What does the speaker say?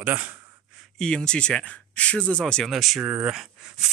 的，一应俱全。狮子造型的是。